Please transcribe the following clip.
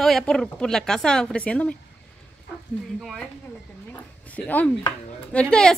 Ya por la casa ofreciéndome. Sí, como a veces se le termina. Sí, hombre. Ahorita ya.